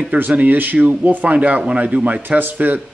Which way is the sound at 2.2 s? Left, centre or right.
Right.